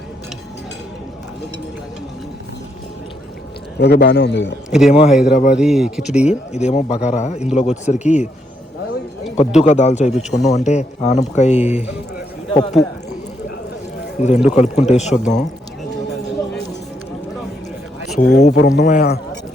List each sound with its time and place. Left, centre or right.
3.8 s a man's voice: left
4.7 s speech: centre
5.3 s a man's voice: left
5.5 s speech: centre
6.5 s a man's voice: left
9.6 s a man's voice: left
14.2 s a man's voice: left
18.2 s a man's voice: left